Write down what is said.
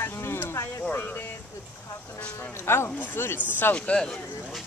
Oh, food is so good.